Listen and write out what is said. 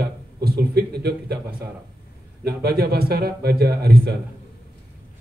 Usul fiqh dan juga kitab bahasa Arab. Nak belajar bahasa Arab, belajar Ar-Risalah.